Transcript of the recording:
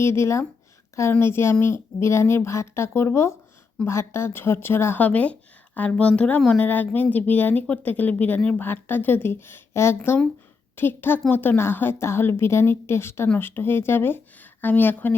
দিয়ে দিলাম, কারণ এই যে আমি বিরিয়ানির ভাতটা করব, ভাতটা ঝরঝরা হবে। আর বন্ধুরা মনে রাখবেন যে বিরিয়ানি করতে গেলে বিরিয়ানির ভাতটা যদি একদম ঠিকঠাক মতো না হয় তাহলে বিরিয়ানির টেস্টটা নষ্ট হয়ে যাবে। আমি এখন।